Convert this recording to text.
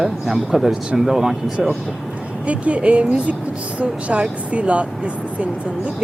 Yani bu kadar içinde olan kimse yoktu. Peki Müzik Kutusu şarkısıyla biz seni tanıdık.